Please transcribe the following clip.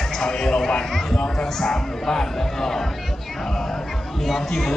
ชาวเอราวัณพี่น้องทั้งสามหมู่บ้านแล้วก็ พี่น้องที่เคารพ